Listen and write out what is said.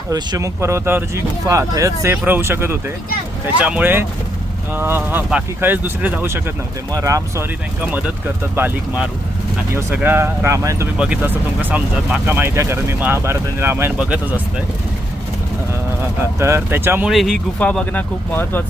ऋष्यमूक पर्वतावर जी गुफा थंयच सेफ राहू शकत होते, त्याच्यामुळे बाकी खंयच दुसरे जाऊ शकत नव्हते. मग राम सॉरी त्यांका मदत करतात बालिक मारू. आणि ह्यो सगळा रामायण तुम्ही बघितलं असतं, तुमका समजत, माका माहिती आहे, कारण मी महाभारत आणि रामायण बघतच असतंय. तर त्याच्यामुळे ही गुफा बघणं खूप महत्त्वाचं.